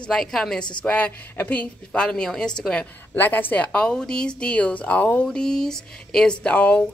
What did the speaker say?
Like, comment, subscribe, and please follow me on Instagram. Like I said, all these deals, all these is all.